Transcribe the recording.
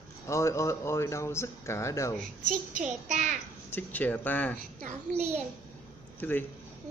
Ôi ôi ôi đau rứt cả đầu. Chích chòe ta. Chích chòe ta. Nhóm liền. Cái gì?